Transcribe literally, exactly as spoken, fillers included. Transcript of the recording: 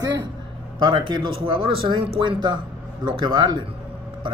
¿Qué? Para que los jugadores se den cuenta lo que valen.